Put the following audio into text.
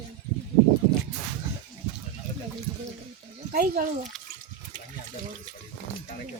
கை கழுவு.